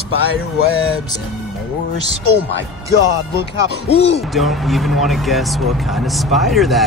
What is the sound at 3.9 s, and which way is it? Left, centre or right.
Speech, left.